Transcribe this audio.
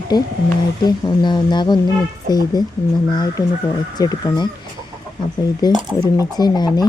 നന്നായിട്ട് ഒന്നാകെ ഒന്ന് മിക്സ് ചെയ്ത് നന്നായിട്ടൊന്ന് കുഴച്ചെടുക്കണേ. അപ്പോൾ ഇത് ഒരുമിച്ച് ഞാൻ.